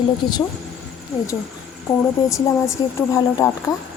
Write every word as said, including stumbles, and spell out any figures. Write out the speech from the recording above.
কিছু। এই যে কুমড়ো পেয়েছিলাম আজকে একটু ভালো টাটকা।